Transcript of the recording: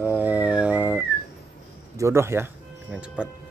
jodoh ya dengan cepat.